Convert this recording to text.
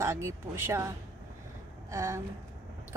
Sagi po siya.